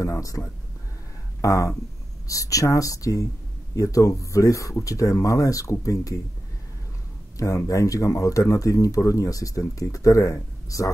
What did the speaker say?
Let. A z části je to vliv určité malé skupinky, já jim říkám alternativní porodní asistentky, které